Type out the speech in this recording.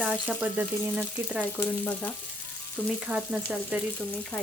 अशा पद्धतीने नक्की ट्राय करून बघा. तुम्ही खात नसाल तरी तुम्ही खायला.